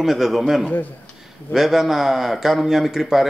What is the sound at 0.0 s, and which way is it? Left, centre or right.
Speech, centre.